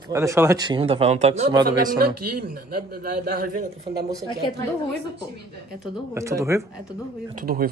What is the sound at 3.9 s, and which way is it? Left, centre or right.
Speech, centre.